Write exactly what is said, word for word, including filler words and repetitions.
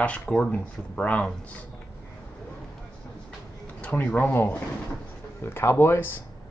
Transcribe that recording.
Josh Gordon for the Browns. Tony Romo for the Cowboys.